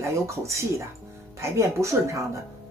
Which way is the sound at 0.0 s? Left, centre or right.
Right.